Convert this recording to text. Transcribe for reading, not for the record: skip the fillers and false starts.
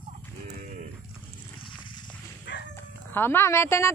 Oh, ma'am, eto na.